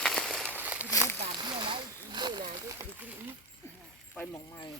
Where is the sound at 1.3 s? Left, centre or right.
Right.